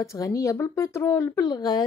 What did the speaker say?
غنية بالبترول، بالغاز.